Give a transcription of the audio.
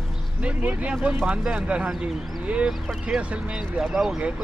नहीं, मुर्गियाँ कोई बंद है अंदर। हाँ जी, ये पट्ठे असल में ज़्यादा हो गए।